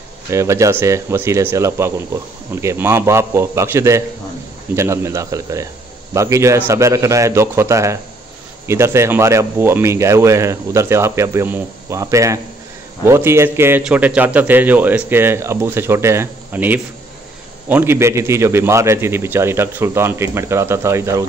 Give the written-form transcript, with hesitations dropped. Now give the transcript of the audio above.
वजह से, वसीले से अल्लाह पाक उनको, उनके माँ बाप को बख्श दे, जन्नत में दाखिल करे। बाकी जो है सब्र रखना है, दुख होता है। इधर से हमारे अब्बू अम्मी गए हुए हैं, उधर से आपके अब्बू अम्मू वहाँ पे हैं। वो थी इसके छोटे चाचा थे जो इसके अब्बू से छोटे हैं, हनीफ, उनकी बेटी थी जो बीमार रहती थी बेचारी। डॉक्टर सुल्तान ट्रीटमेंट कराता था इधर।